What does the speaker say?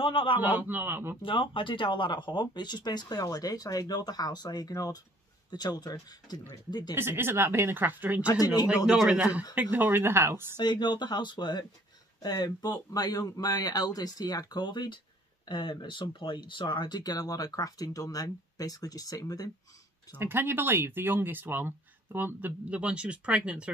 No, not that one. No, not that one. No, I did all that at home. It's just basically all I did. I ignored the house. I ignored the children. Didn't really. Isn't that being a crafter in general? Ignoring the house. I ignored the housework. But my eldest, he had COVID at some point, so I did get a lot of crafting done then. Basically just sitting with him. So. And can you believe the youngest one, the one she was pregnant through?